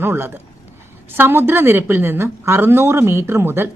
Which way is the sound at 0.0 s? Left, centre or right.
Right.